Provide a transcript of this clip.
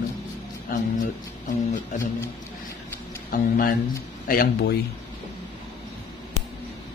Ang ano no, ang man ay ang boy.